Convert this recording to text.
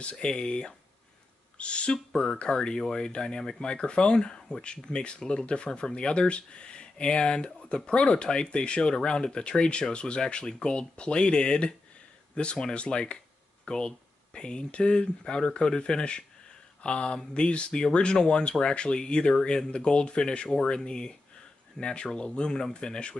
A supercardioid dynamic microphone, which makes it a little different from the others. And the prototype they showed around at the trade shows was actually gold plated. This one is like gold painted, powder coated finish. The original ones were actually either in the gold finish or in the natural aluminum finish.